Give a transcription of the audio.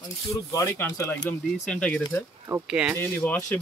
ಒಂಚೂರು ಗಾಡಿ ಕಾಣಿಸಲ್ಲ, ಎಕ್ದಮ್ ಡೀಸೆಂಟ್ ಆಗಿರುತ್ತೆ. Daily wash.